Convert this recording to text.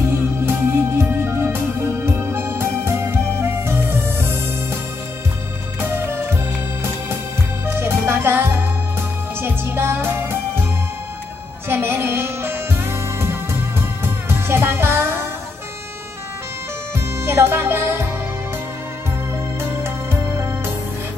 谢谢涂大哥，谢谢鸡哥，谢谢美女，谢谢大哥，谢谢罗大哥。